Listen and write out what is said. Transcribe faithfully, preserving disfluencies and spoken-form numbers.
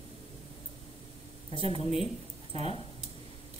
다시 한번 정리. 자.